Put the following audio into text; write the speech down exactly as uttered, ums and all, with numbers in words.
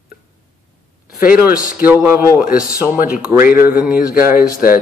Fedor's skill level is so much greater than these guys that